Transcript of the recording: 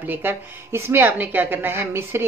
लेकर इसमें आपने क्या करना है, मिश्री।